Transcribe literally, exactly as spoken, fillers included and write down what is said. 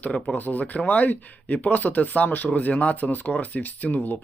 Просто закривають, і просто те саме, що розігнатися на скорості в стіну влупити.